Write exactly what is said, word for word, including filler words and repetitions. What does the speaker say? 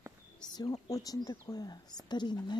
Все очень такое старинное.